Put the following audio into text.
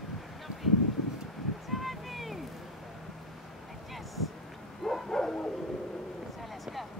Goed zo, Wijfie. Netjes. Goed zo, Leske.